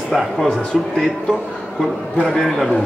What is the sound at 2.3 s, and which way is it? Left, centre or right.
Speech, centre.